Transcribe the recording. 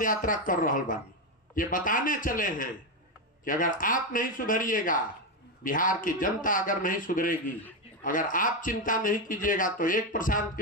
यात्रा कर रहल बानी। ये बताने चले हैं कि अगर आप नहीं सुधरिएगा, बिहार की जनता अगर नहीं सुधरेगी, अगर आप चिंता नहीं कीजिएगा तो एक प्रशांत।